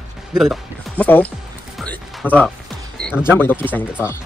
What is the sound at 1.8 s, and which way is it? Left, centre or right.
Music, centre.